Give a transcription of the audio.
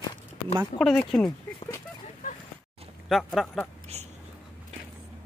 ମାଙ୍କଡ଼ ଦେଖିନୁ? ର ର ର।